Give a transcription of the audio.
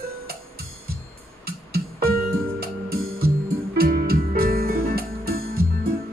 (no speech)